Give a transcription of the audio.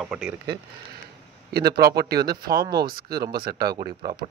Property இருக்குது. இந்த property வந்து ஃபார்ம் ஹவுஸ்க்கு ரொம்ப செட் ஆகக்கூடிய ப்ராப்பர்ட்டி.